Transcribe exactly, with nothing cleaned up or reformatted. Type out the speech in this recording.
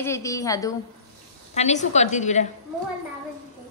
જઈ હાદુ? તાની શું કરતી હતી બેટા? મોહન.